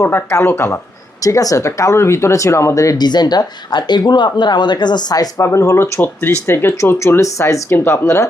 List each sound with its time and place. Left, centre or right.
0.0 s speech: left
1.2 s speech: left
3.0 s speech: left
5.5 s speech: left